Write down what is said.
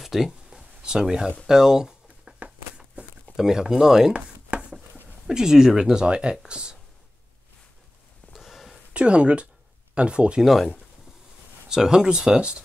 50, so we have L, then we have 9, which is usually written as IX. 249. So hundreds first.